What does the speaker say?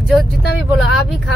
जो जितना भी बोलो, आप भी खा।